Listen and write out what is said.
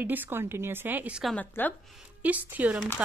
Discontinuous है, इसका मतलब इस थ्योरम का।